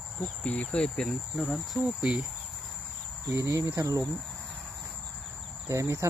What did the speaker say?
ทุกปีเคยเป็นแนวนั้นสู่ปี ปีนี้มีท่านล้ม แต่มีท่าน